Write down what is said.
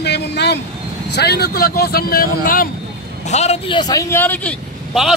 మేమున్నాం, సైనికుల కోసం మేమున్నాం. భారతీయ సైన్యానికి.